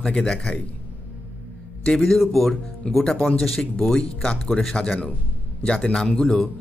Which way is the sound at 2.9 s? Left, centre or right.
Left.